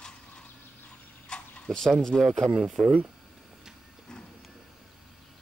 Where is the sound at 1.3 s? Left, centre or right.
Centre.